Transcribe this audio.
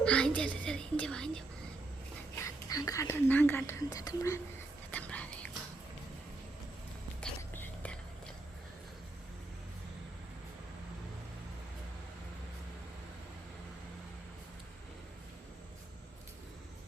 ஆ, சரி சரி, இங்கே வா, இங்கே வா. நான் காட்டுறேன், நான் காட்டுறேன். சத்தம் போடாத, சத்தம் போடாதே. சத்தம் போடாத, சத்தம்.